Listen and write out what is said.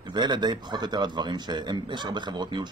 ואלה די פחות או יותר הדברים שהם, יש הרבה חברות ניהול.